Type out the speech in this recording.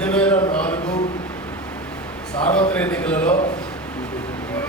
2004 సార్వత్రిక ఎన్నికలలో.